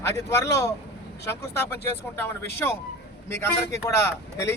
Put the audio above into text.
అది త్వరలో శంకుస్థాపన చేసుకుంటామన్న విషయం మీకు అందరికీ కూడా.